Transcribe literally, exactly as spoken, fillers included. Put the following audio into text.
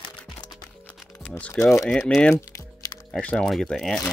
Let's go, Ant-Man. Actually, I want to get the Ant-Man.